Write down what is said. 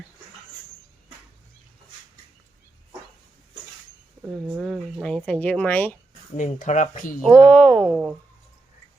ไหนใส่เยอะไหม หนึ่งทรพี โอ้